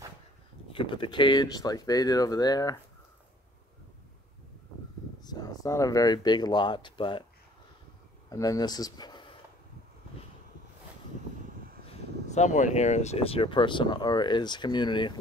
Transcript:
You can put the cage like they did over there. So it's not a very big lot, but, and then this is somewhere in here is your personal or is community.